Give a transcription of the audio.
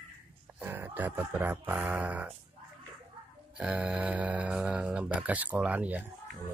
Ada beberapa lembaga sekolahan ya.